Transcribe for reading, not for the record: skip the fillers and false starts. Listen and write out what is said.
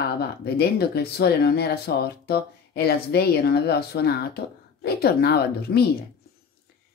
Vedendo che il sole non era sorto e la sveglia non aveva suonato, ritornava a dormire.